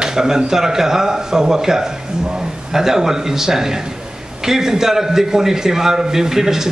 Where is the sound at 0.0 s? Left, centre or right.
Centre.